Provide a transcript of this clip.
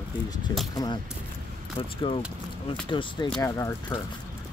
These two. Come on. Let's go stake out our turf.